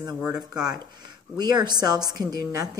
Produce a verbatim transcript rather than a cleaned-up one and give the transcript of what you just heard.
In the Word of God. We ourselves can do nothing.